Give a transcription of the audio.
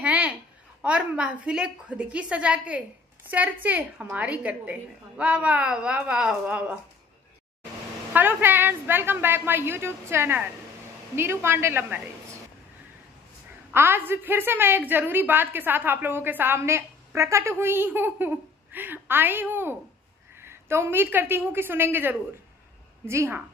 हैं और महफिलें खुद की सजा के चर्चे हमारी करते हैं। वाह वाह वाह वाह वाह वाह। Hello friends, welcome back my YouTube channel Neeru Pandey love marriage. आज फिर से मैं एक जरूरी बात के साथ आप लोगों के सामने प्रकट हुई हूँ, आई हूँ, तो उम्मीद करती हूँ कि सुनेंगे जरूर। जी हाँ।